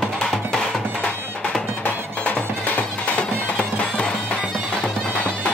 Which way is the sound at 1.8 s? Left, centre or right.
Left.